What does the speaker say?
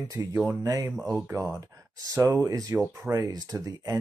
To your name, O God, so is your praise to the